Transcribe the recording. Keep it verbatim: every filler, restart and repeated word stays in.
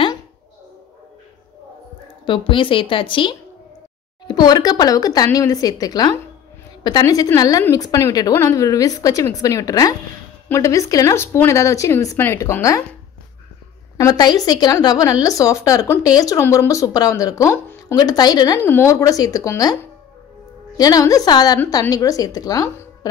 இப்போ உப்பையும் சேர்த்தாச்சு. இப்போ ஒரு கப் அளவுக்கு தண்ணி வந்து சேர்த்துக்கலாம். இப்போ தண்ணி சேர்த்து நல்லா மிக்ஸ் பண்ணி விட்டுடுவோம். நான் வந்து ஒரு விஸ்க் வச்சு மிக்ஸ் பண்ணி விட்டுறேன். உங்கள்கிட்ட விஸ்க் இல்லைன்னா ஒரு ஸ்பூன் ஏதாவது வச்சு நீங்கள் மிக்ஸ் பண்ணி விட்டுக்கோங்க. நம்ம தயிர் சேர்க்கனால ரவை நல்லா சாஃப்டாக இருக்கும், டேஸ்ட் ரொம்ப ரொம்ப சூப்பராக வந்துருக்கும். உங்கள்கிட்ட தயிர் இல்லைன்னா நீங்கள் மோர் கூட சேர்த்துக்கோங்க, இல்லைன்னா வந்து சாதாரண தண்ணி கூட சேர்த்துக்கலாம். இப்போ